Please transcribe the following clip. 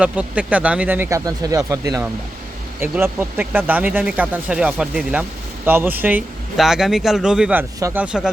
প্রত্যেকটা দামি দামি কাতান শাড়ি অফার দিলাম আমরা, এগুলো প্রত্যেকটা দামি দামি কাতান শাড়ি অফার দিয়ে দিলাম। তো অবশ্যই আগামীকাল রবিবার সকাল সকাল।